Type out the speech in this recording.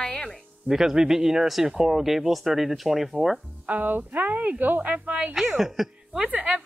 Miami? Because we beat University of Coral Gables 30-24. Okay, go FIU. What's an